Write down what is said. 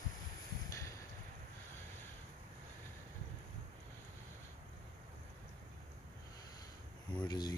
Where does he